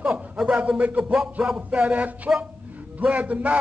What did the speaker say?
I'd rather make a buck, drive a fat ass truck, grab the nine.